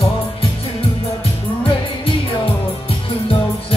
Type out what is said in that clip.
Talking to the radio, close.